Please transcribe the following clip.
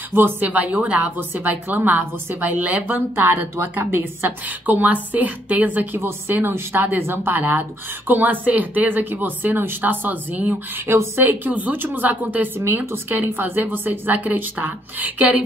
Você vai orar, você vai clamar, você vai levantar a tua cabeça com a certeza que você não está desamparado, com a certeza que você não está sozinho. Eu sei que os últimos acontecimentos querem fazer você desacreditar, querem